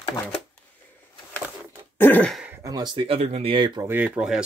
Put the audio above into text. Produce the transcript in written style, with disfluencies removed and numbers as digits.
You know, unless the other than the April. The April has